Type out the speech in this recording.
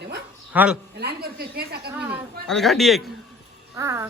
હાલ. હાલ ગાડી એક. હા.